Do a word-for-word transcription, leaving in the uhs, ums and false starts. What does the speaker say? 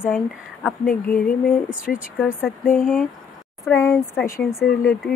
Design अपने घेरे में स्टिच कर सकते हैं। फ्रेंड्स, फैशन से रिलेटेड।